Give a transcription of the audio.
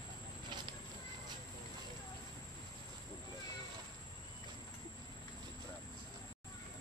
4 គ្រាប់5។